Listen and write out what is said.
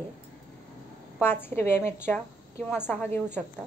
5 हिरव्या मिरच्या किंवा 6 घेऊ शकता.